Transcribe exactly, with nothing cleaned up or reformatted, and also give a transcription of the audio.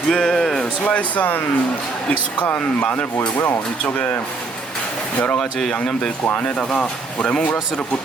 위에 슬라이스한 익숙한 마늘 보이고요. 이쪽에 여러 가지 양념돼 있고 안에다가 뭐 레몬그라스를.